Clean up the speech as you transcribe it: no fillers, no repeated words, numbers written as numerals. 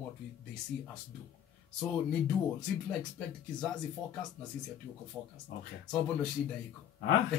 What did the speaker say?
What they see us do. So ni dual, si tuna expect kizazi focused na sisi hatuko focused. So hapo ndo shida iko. Ah.